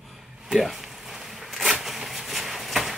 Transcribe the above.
Yeah.